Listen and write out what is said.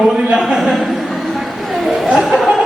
പോകുന്നില്ല.